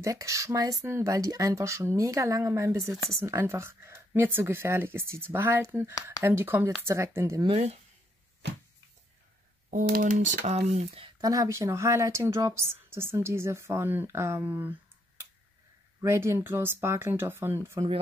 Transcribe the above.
Wegschmeißen, weil die einfach schon mega lange in meinem Besitz ist und einfach mir zu gefährlich ist, die zu behalten. Die kommt jetzt direkt in den Müll. Und dann habe ich hier noch Highlighting Drops. Das sind diese von Radiant Glow Sparkling Drop von Real.